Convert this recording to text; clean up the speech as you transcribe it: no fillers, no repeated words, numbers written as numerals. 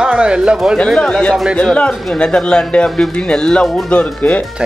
ஆனா எல்லா வேர்ல்டுலயும் எல்லா சாக்லேட்ஸும் எல்லாம் இருக்கு. நெதர்லாண்டு அப்படி இப்படின்னு எல்லா ஊர்தும் இருக்கு.